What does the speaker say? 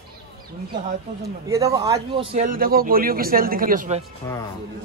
उनके हाथों से। ये देखो आज भी वो सेल देखो, गोलियों की सेल दिख रही है उसमें। हाँ।